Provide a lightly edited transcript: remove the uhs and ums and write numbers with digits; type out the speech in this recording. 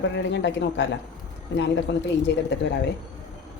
Bread ഉണ്ടാക്കി നോക്കാമല്ലോ. അപ്പോൾ ഞാനിതൊക്കെ ഒന്ന് ക്ലീൻ ചെയ്തെടുത്തിട്ട് വരാവേ.